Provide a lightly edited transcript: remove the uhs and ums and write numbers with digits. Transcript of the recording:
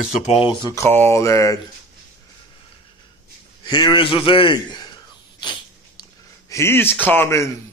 Supposed to call, and here is the thing. He's coming.